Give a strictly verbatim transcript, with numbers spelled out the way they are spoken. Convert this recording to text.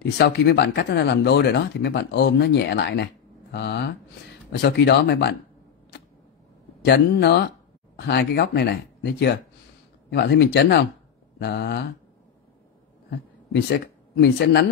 Thì sau khi mấy bạn cắt nó ra làm đôi rồi đó thì mấy bạn ôm nó nhẹ lại nè. Đó. Và sau khi đó mấy bạn chấn nó hai cái góc này này, thấy chưa? Các bạn thấy mình chấn không? Đó. Mình sẽ mình sẽ nắn.